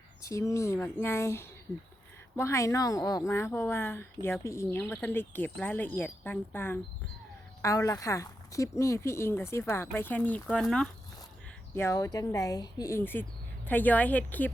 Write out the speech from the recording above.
ชิมนี่บักใหญ่ บ่ให้น้องออกมาเพราะว่าเดี๋ยวพี่อิงยังบ่ทันได้เก็บรายละเอียดต่างๆ เอาละค่ะ คลิปนี้พี่อิงก็สิฝากไว้แค่นี้ก่อนเนาะ เดี๋ยวจังใดพี่อิงสิทยอยเฮ็ดคลิป